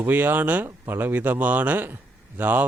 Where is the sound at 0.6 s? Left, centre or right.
Right.